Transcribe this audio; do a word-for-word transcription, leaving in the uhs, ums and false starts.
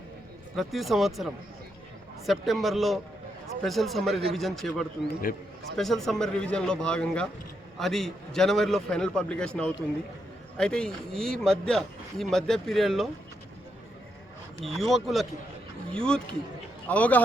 ప్రతి సంవత్సరం సెప్టెంబర్లో special summary revision చేయబడుతుంది. స్పెషల్ సమ్మరీ రివిజన్లో భాగంగా అది జనవరిలో ఫైనల్ పబ్లికేషన్ అవుతుంది. అయితే ఈ మధ్య ఈ మధ్య పీరియడ్లో యువకులకి, యూత్కి అవగాహన.